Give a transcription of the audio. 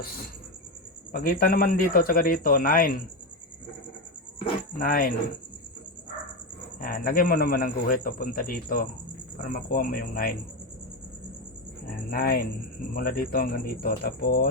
Pagitan naman dito tsaka dito, 9. 9. Yan, lagyan mo naman ng guhit papunta dito para makuha mo yung 9. Yan, 9. Mula dito hanggang dito. Tapos,